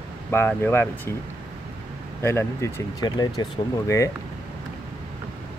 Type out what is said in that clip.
Nhớ ba vị trí. Đây là nút điều chỉnh trượt lên trượt xuống của ghế.